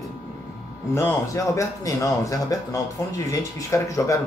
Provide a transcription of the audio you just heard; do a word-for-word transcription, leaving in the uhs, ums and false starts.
Não, Zé Roberto nem não, Zé Roberto não. Tô falando de gente que os caras que jogaram.